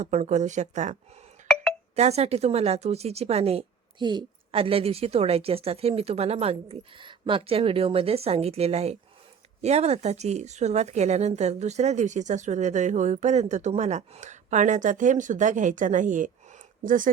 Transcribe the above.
अर्पण करू शकता. त्यासाठी तुम्हाला तुळशीची पाने ही आदल्या दिवशी तोडायची असतात, हे मी तुम्हाला मागच्या व्हिडिओमध्ये सांगितलेलं आहे. या व्रताची सुरुवात केल्यानंतर दुसऱ्या दिवशीचा सूर्योदय होईपर्यंत तुम्हाला पाण्याचा थेंबसुद्धा घ्यायचा नाही आहे. जसं